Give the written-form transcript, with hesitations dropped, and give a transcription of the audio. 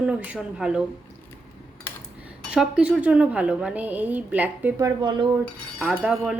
ভীষণ ভালো, সব কিছুর জন্য ভালো। মানে এই ব্ল্যাক পেপার বলো, আদা বলো।